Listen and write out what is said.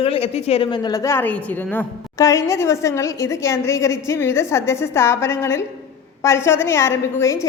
എത്തിച്ചേരുമെന്നുള്ളത് അറിയിച്ചിരുന്നു. കഴിഞ്ഞ ദിവസങ്ങളിൽ ഇത് കേന്ദ്രീകരിച്ച് വിവിധ തദ്ദേശ സ്ഥാപനങ്ങളിൽ പരിശോധന ആരംഭിക്കുകയും.